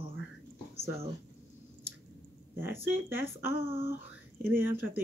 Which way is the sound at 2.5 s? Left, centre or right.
Centre.